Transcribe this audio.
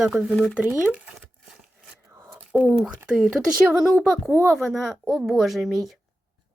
Так от внутри. Ух ти, тут ще воно упаковано. О боже мій.